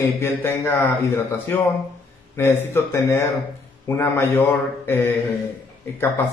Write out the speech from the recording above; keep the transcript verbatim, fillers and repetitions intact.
Mi piel tenga hidratación, necesito tener una mayor eh, capacidad.